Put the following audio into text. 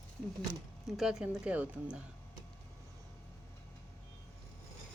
ఇంకా కిందకే అవుతుందా?